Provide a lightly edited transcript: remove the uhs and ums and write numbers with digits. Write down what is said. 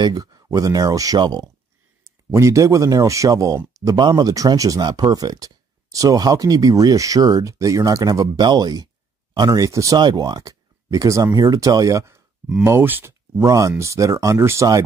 Dig with a narrow shovel. When you dig with a narrow shovel, the bottom of the trench is not perfect. So how can you be reassured that you're not going to have a belly underneath the sidewalk? Because I'm here to tell you, most runs that are under sidewalk